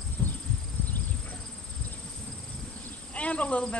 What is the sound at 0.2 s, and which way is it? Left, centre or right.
Cricket, left.